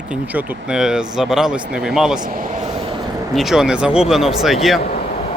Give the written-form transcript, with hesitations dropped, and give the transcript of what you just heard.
Нічого тут не забиралось, не виймалось, нічого не загублено, все є.